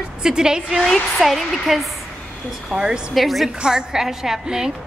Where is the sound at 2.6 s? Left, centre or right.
Centre.